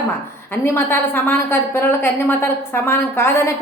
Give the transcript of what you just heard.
అన్ని మతాలు సమానం కాదు, పిల్లలకి అన్ని మతాలు సమానం కాదనే.